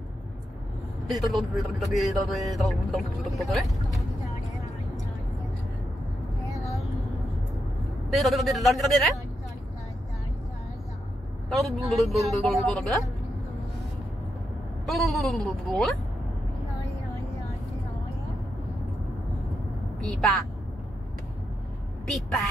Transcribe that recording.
Pipa. Pipa.